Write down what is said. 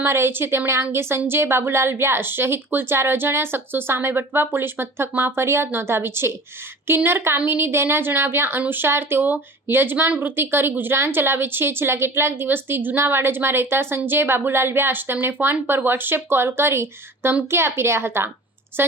રહે છે. તેમણે આ અંગે સંજય બાબુલાલ વ્યાસ સહિત કુલ ચાર અજાણ્યા શખ્સો સામે વટવા પોલીસ મથકમાં ફરિયાદ નોંધાવી છે. કિન્નર કામિની દેના જણાવ્યા અનુસાર તેઓ યજમાન વૃત્તિ કરી ગુજરાન ચલાવે છે. છેલ્લા કેટલાક દિવસથી જૂના વાડજમાં રહેતા સંજય બાબુલાલ વ્યાસ તેમને ફોન પર વોટ્સએપ કોલ કરી ધમકી આપી રહ્યા હતા.